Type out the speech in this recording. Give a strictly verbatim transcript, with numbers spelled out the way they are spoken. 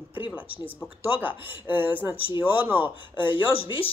Privlačni zbog toga, e, znači ono, e, još više.